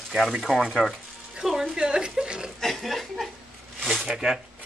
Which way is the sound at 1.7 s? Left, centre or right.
Centre.